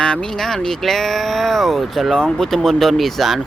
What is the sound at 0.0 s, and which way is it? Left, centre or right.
Speech, centre.